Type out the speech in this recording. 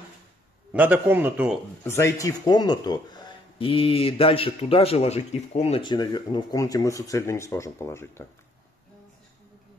Надо комнату, зайти в комнату и дальше туда же ложить, и в комнате, ну, в комнате мы суцельно не сможем положить так.